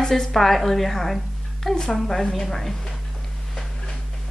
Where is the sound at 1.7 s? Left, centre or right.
Centre.